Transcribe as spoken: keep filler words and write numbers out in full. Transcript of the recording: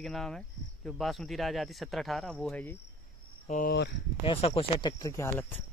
के नाम है, जो बासमती राज आती सत्रह अठारह वो है ये। और ऐसा कुछ है ट्रैक्टर की हालत।